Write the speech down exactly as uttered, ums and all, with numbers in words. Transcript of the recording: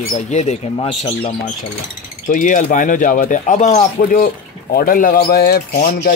ये देखें माशाल्लाह माशाल्लाह। तो ये अल्बाइनो जावत है। अब हम आपको जो ऑर्डर लगा हुआ है फ़ोन का।